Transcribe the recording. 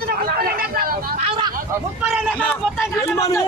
32 ఎకరాలు మొత్తం.